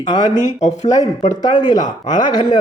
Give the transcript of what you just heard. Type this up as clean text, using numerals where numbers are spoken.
आणि ऑफलाईन पडताळणीला आळा घालण्यास.